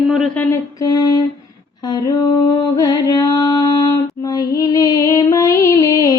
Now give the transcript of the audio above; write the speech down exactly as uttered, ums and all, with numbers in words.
முருகனுக்கு ஹரோகரா. மயிலே மயிலே.